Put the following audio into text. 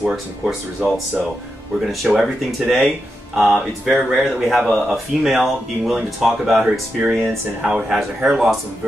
Works and of course the results. So we're going to show everything today. It's very rare that we have a female being willing to talk about her experience and how it has her hair loss. I'm